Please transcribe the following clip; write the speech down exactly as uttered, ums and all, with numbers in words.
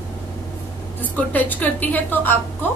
जिसको टच करती है तो आपको।